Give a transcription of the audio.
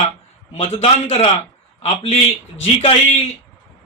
मतदान करा. आपली जी काही